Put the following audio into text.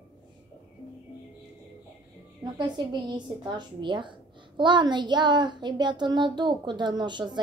Ну-ка себе есть этаж вверх. Ладно, я, ребята, найду, куда нужно.